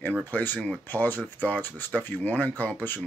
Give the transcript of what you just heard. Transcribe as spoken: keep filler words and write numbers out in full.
and replacing with positive thoughts of the stuff you want to accomplish in